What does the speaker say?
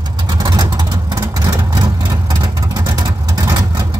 (no speech)